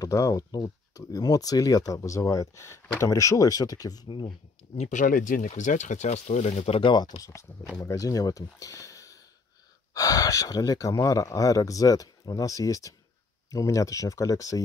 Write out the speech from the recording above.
Да, вот, ну, эмоции лета вызывает. Поэтому решила я все-таки, ну, не пожалеть денег взять, хотя стоили они дороговато, собственно, в этом магазине, в этом. Chevrolet Camaro Aerox Z. У нас есть, у меня, точнее, в коллекции.